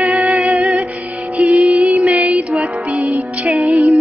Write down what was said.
He made what became.